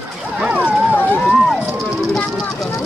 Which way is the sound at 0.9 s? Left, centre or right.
Left.